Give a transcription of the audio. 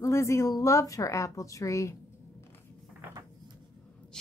Lizzie loved her apple tree.